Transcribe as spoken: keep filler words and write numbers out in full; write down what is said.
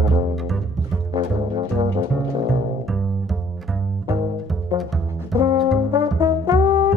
(no speech)